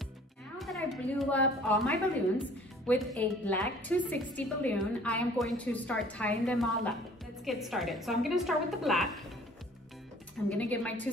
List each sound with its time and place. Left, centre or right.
0.6 s a woman's voice: centre
2.9 s a woman's voice: centre
10.5 s a woman's voice: centre